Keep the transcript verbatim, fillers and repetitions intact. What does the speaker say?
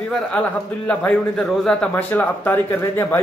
Weaver अल्हम्दुलिल्लाह भाई उन्हें रोजा था माशाअल्लाह अफ्तारी करवेंदे भाई।